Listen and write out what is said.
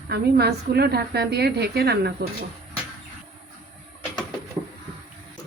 আমি মাছগুলো ঢাকনা দিয়ে ঢেকে রান্না করব।